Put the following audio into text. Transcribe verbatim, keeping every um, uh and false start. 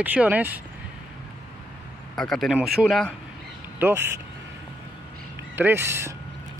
Secciones. Acá tenemos una, dos, tres.